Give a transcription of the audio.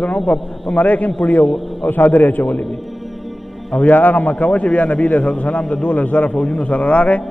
په مرۍ کې هم پړي او څادر یې اچولی وي. او یا هغه مکه وه چې بیا نبی علیه الصلاة والسلام د 12,000 فوجونو سره راغی.